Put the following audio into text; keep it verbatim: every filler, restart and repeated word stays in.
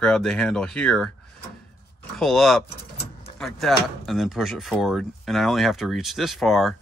Grab the handle here, pull up like that, and then push it forward. And I only have to reach this far.